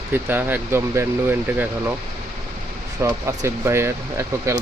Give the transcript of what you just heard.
ফিতা একদম brand new intact এখনও সব আসিফ ভাইয়ের একক।